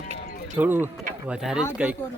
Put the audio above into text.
થોડું વધારે જ કંઈક.